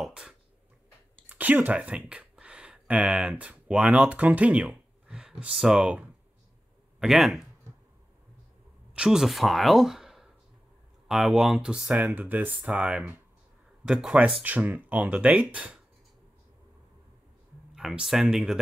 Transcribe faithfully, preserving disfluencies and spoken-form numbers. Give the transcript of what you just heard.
Cute, I think. And why not continue? So again, choose a file. I want to send this time the question on the date. I'm sending the